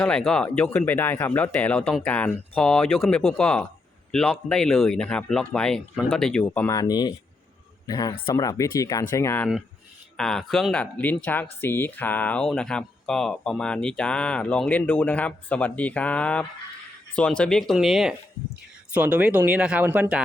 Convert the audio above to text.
ท่าไหร่ก็ยกขึ้นไปได้ครับ แล้วแต่เราต้องการ พอยกขึ้นไปปุ๊บก็ล็อกได้เลยนะครับ ล็อกไว้มันก็จะอยู่ประมาณนี้ นะฮะสำหรับวิธีการใช้งาน เครื่องดัดลิ้นชักสีขาวนะครับ ก็ประมาณนี้จ้าลองเล่นดูนะครับ สวัสดีครับ ส่วนสวิตช์ตรงนี้ ส่วนสวิตช์ตรงนี้นะครับเพื่อนๆจ๋า